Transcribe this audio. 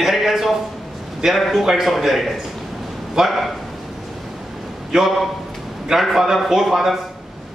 Inheritance of, there are two kinds of inheritance. One, your grandfather, forefathers.